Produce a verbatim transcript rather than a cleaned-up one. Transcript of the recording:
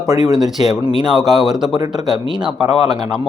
பழி விழுந்துருச்சு அப்படின்னு மீனாவுக்காக வருத்தப்பட்டுட்டு இருக்க மீனா பரவாயில்லைங்க, நம்ம.